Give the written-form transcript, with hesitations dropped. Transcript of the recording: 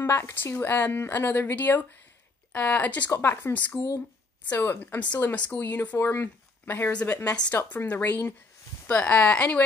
Back to another video. I just got back from school, so I'm still in my school uniform. My hair is a bit messed up from the rain. But anyway,